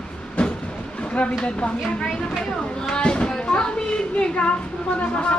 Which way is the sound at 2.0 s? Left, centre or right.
Centre.